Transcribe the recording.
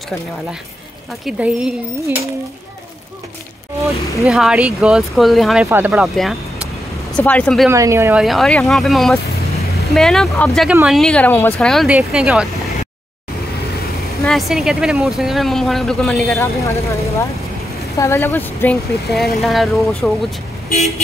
करने वाला है। बाकी दही। तो विहाड़ी गर्ल्स स्कूल, यहाँ मेरे फादर पढ़ाते हैं। सफारी सब भी हमारे नहीं होने वाली है। और यहाँ पे मोमोज, मैं ना अब जाके मन नहीं करा मोमोज खाने का, तो देखते हैं क्या होता है। मैं ऐसे नहीं कहती मेरे मूड से, मेरे मोमो खाने का बिल्कुल मन नहीं कर रहा। अब यहाँ से खाने के बाद सब मतलब कुछ ड्रिंक पीते हैं, ठंडा ठंडा रो शो कुछ।